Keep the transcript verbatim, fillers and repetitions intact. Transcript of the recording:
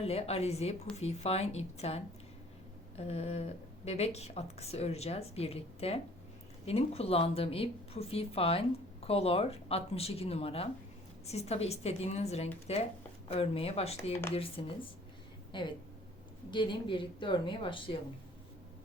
Alize Puffy Fine ipten e, bebek atkısı öreceğiz birlikte. Benim kullandığım ip Puffy Fine Color altmış iki numara. Siz tabi istediğiniz renkte örmeye başlayabilirsiniz. Evet, gelin birlikte örmeye başlayalım.